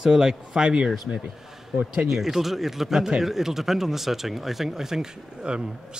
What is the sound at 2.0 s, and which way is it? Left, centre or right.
Speech, centre.